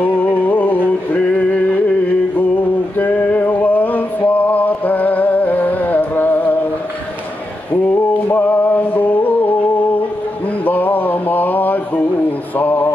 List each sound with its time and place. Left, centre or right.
0.0 s music: left
3.0 s male singing: left
7.7 s music: left
10.6 s a sound: left